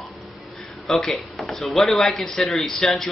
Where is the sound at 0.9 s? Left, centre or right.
Centre.